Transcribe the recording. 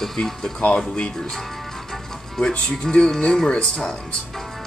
Defeat the cog leaders, which you can do numerous times.